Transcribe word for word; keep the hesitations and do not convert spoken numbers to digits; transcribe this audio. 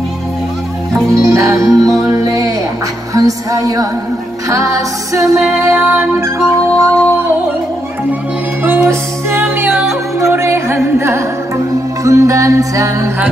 난 몰래 아픈 사연 가슴에 안고 웃으며 노래한다. 분단장.